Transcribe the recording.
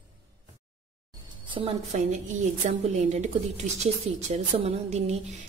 So మనకి final ఈ example ఏంటంటే కొద్దిగా ట్విస్ట్ చేస్తూ ఇచ్చారు. సో మనం దీన్ని